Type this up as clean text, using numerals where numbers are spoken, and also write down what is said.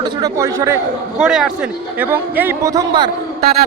ছোট পরিসরে করে আসছেন এবং এই প্রথমবার তারা।